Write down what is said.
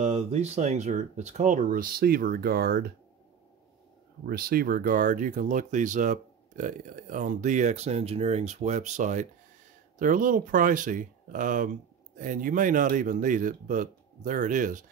These things are, it's called a receiver guard. Receiver guard. You can look these up on DXEngineering's website. They're a little pricey, and you may not even need it, but there it is.